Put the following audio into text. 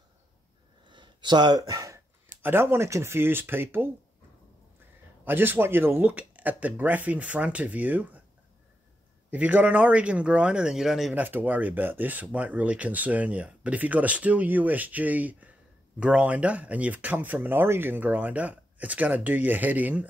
So I don't want to confuse people. I just want you to look at the graph in front of you. If you've got an Oregon grinder, then you don't even have to worry about this. It won't really concern you. But if you've got a Stihl USG grinder and you've come from an Oregon grinder, it's going to do your head in.